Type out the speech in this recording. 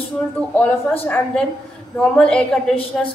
Useful to all of us, and then normal air conditioners.